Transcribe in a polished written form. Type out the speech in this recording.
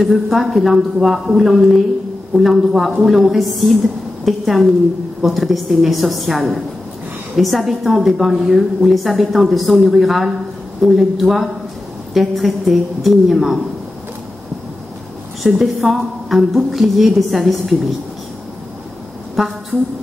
Ne veux pas que l'endroit où l'on est ou l'endroit où l'on réside détermine votre destinée sociale. Les habitants des banlieues ou les habitants des zones rurales ont le droit d'être traités dignement. Je défends un bouclier des services publics. Partout.